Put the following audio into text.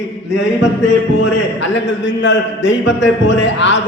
ദൈവത്തെ പോലെ, അല്ലെങ്കിൽ നിങ്ങൾ ദൈവത്തെ പോലെ.